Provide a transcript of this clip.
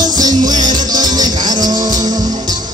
Seis muertos dejaron.